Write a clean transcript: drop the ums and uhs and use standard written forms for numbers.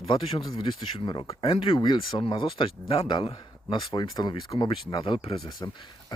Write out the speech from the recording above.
2027 rok. Andrew Wilson ma zostać nadal na swoim stanowisku, ma być nadal prezesem.